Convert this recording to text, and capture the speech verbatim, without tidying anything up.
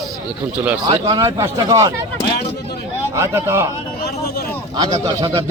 এখন চলে আসছে। আয় কন, আয় পাঁচটা কন, আয় কত, আয় কত, সাত।